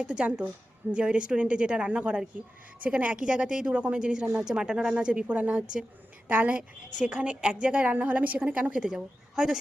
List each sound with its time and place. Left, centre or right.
0.0 s a woman's voice: centre